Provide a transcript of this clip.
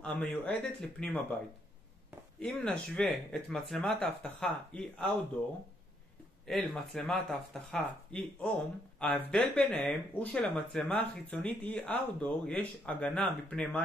המיועדת לפנים הבית. אם נשווה את מצלמת האבטחה e-Outdoor אל מצלמת האבטחה e-Home, ההבדל ביניהם הוא שלמצלמה החיצונית e-Outdoor יש הגנה מפני מים.